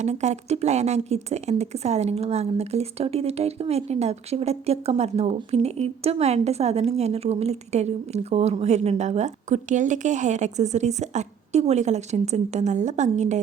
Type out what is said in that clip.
കാരണം correct plan ആക്കിയിട്ട് എന്തൊക്കെ സാധനങ്ങൾ വാങ്ങണമെന്നൊക്കെ ലിസ്റ്റ് ഔട്ട് ചെയ്തിട്ടായിരിക്കും വരുന്നുണ്ടാവുക. പക്ഷേ ഇവിടെ എത്തിയൊക്കെ മറന്നു പോകും. പിന്നെ ഏറ്റവും വേണ്ട സാധനം ഞാൻ റൂമിലെത്തിയിട്ടായിരിക്കും എനിക്ക് ഓർമ്മ വരുന്നുണ്ടാവുക. കുട്ടികളുടെയൊക്കെ ഹെയർ അക്സസറീസ് അടിപൊളി കളക്ഷൻസ് ഉണ്ട്, നല്ല ഭംഗിയുണ്ടായിരുന്നു.